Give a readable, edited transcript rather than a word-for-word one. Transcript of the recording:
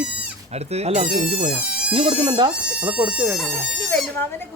അടുത്ത്. അല്ല, കുഞ്ചു പോയാ? ഇനി കൊടുക്കുന്നുണ്ടാ? അതൊക്കെ കൊടുത്ത് വേഗം. ഇനി വല്യമാമനെ.